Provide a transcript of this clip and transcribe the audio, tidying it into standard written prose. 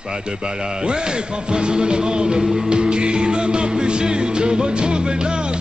Pas de balade. Ouais, parfois je me demande qui veut m'empêcher de retrouver la.